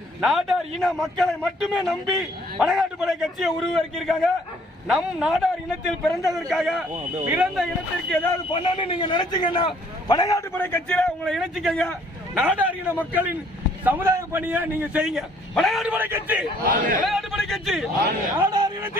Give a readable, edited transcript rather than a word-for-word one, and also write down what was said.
நாடார் இன மக்களை மட்டுமே நம்பி பனங்காட்டுப்படை கட்சியை உருவாக்கி இருக்காங்க. நம் நாடார் இனத்தில் பிறந்ததற்காக பிறந்த இனத்திற்கு ஏதாவது பண்ணணும்னு நீங்க நினைச்சீங்கன்னா பனங்காட்டுப்படை கட்சியில உங்களை இணைச்சிக்கங்க. நாடார் இன மக்களின் சமுதாய பணியை நீங்க செய்யுங்க. பனங்காட்டுப்படை கட்சி, பனங்காட்டுப்படை கட்சி, நாடார் இனத்தின்.